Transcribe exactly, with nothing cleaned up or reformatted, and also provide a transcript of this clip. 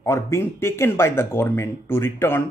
or being taken by the government to return.